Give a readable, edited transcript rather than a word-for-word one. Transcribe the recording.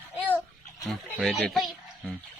Wait, wait.